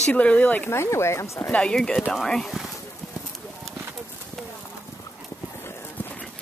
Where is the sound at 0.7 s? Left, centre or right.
Left.